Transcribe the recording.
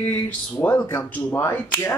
Welcome to my channel.